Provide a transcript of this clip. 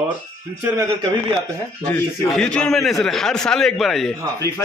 और फ्यूचर में अगर कभी भी आते हैं तो फ्यूचर में नहीं सर, हर साल एक बार आइए। हाँ।